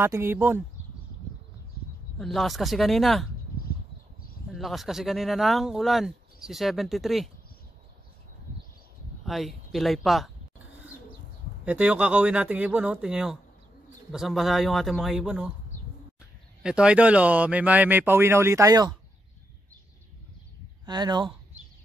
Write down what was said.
Ating ibon. Ang lakas kasi kanina. Ang lakas kasi kanina ng ulan. Si 73. Ay, pilay pa. Ito yung kakawin nating ibon, oh. Tingnan nyo. Basang-basa yung ating mga ibon, oh. Ito idol, oh, may pauwi na ulit tayo. Ano?